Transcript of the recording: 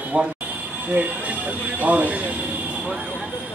1 और।